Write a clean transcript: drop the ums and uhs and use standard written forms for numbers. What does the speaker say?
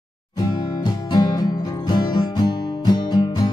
(no speech)